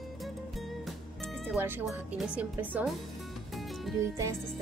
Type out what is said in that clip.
Este guarache oaxaqueño sí empezó. Yudita ya está.